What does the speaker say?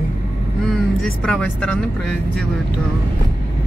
Здесь с правой стороны делают.